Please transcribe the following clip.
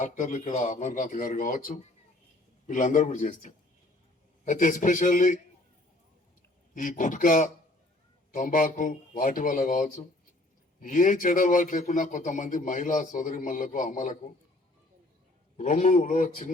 డాక్టర్లు ఇక్కడ అమర్నాథ్ గారు కావచ్చు, వీళ్ళందరూ కూడా చేస్తారు. అయితే ఎస్పెషల్లీ ఈ గుట్కా, తంబాకు వాటి వల్ల కావచ్చు, ఏ చెడు అలవాటు లేకున్నా కొంతమంది మహిళా సోదరిమణులకు, అమ్మలకు రొమ్ములో చిన్న